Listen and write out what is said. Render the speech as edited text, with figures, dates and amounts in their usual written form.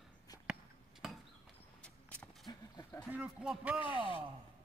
Tu le crois pas?